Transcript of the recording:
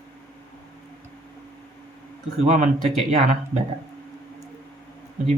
ก็คือว่ามันจะแกะยากนะแบตอะ มันจะ